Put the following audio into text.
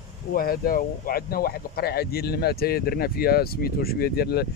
وهذا وعندنا واحد القريعه ديال الماء درنا فيها سميتو شوية ديال.